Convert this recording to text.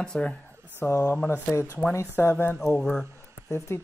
Answer. So I'm going to say 27 over 52.